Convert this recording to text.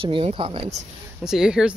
From you in comments. And see, here's